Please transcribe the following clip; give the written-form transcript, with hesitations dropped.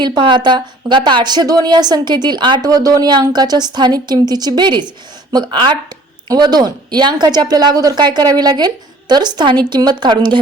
पहा आता, मग आता 802 या संख्येतील 8 व 2 या अंकाच्या स्थानिक किमतीची बेरीज. मग 8 व 2 या अंकाची आपल्याला अगोदर काय करावी लागेल, तर स्थानिक किंमत काढून घ्यावी.